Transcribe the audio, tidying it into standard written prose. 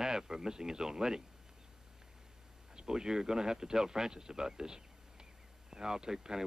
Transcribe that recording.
Have for missing his own wedding. I suppose you're going to have to tell Francis about this. I'll take Penny.